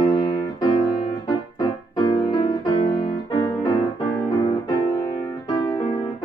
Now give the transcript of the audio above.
(no speech)